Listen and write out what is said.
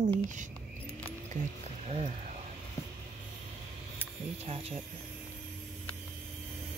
Leash. Good girl. Reattach it.